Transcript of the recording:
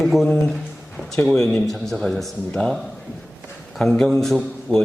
군 최고위원님 참석하셨습니다. 강경숙.